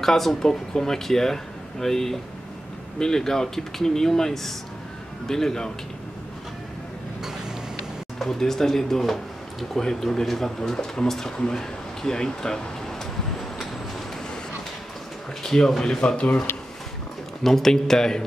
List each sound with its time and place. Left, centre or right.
0.0 s speech: centre
8.2 s speech: centre
10.7 s speech: centre
15.4 s speech: centre
16.0 s speech: left
16.5 s a sound: left
17.4 s speech: centre